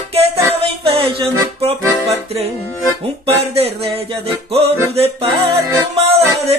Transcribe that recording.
Que dava inveja no próprio patrão. Um par de rédea de couro de pardo, mala de